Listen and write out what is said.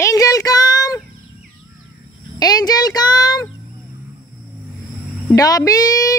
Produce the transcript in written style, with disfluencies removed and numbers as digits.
Angel come, Angel come, Dobby.